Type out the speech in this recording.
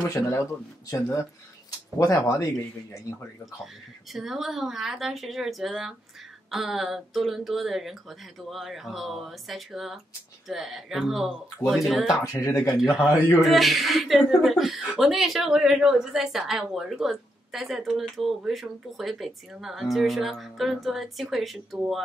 么选择渥太华的一个原因或者一个考虑是什么？选择渥太华，当时就是觉得，多伦多的人口太多，然后塞车，对，然后国内那种大城市的感觉，好像又对对对对，我那个时候，我有时候我就在想，哎，我如果待在多伦多，我为什么不回北京呢？就是说多伦多机会是多。